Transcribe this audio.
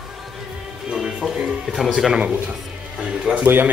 No me enfoquen. Esta música no me gusta. Voy a